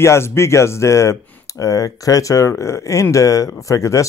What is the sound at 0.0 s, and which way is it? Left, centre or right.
Speech, left.